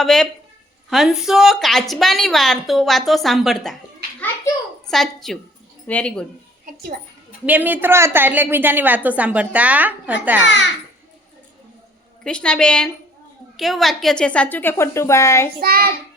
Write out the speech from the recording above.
હવે હંસો કાચબાની વાતો સાંભળતા. સાચું, વેરી ગુડ. બે મિત્રો હતા એટલે એકબીજાની વાતો સાંભળતા હતા. કૃષ્ણાબેન, કેવું વાક્ય છે? સાચું કે ખોટું ભાઈ?